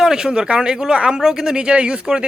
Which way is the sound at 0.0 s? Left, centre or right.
Centre.